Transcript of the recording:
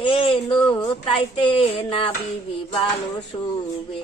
No তাইতে না বিবি ভালো শুবে।